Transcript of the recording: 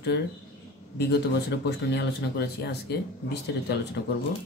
বিগত বছরের প্রশ্ন নিয়ে আলোচনা করেছি, আজকে বিস্তারিত আলোচনা করব।